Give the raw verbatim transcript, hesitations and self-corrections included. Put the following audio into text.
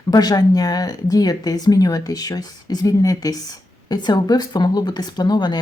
Бажання діяти, змінювати щось, звільнитись. І це вбивство могло бути сплановане.